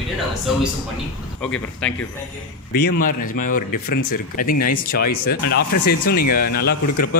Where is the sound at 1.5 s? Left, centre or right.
Centre.